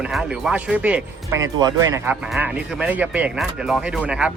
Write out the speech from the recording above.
นะฮะหรือว่าช่วยเบรกไปในตัวด้วยนะครับอันนี้คือไม่ได้เหยียบเบรกนะเดี๋ยวลองให้ดูนะครับ